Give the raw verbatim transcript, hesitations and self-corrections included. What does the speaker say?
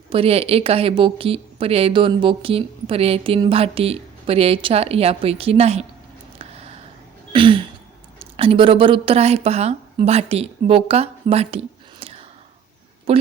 पर्याय एक आहे बोकी, पर्याय दोन बोकीन, पर्याय तीन भाटी, पर्याय चार यापैकी नाही. आणि बरोबर उत्तर आहे पहा भाटी, बोका भाटी.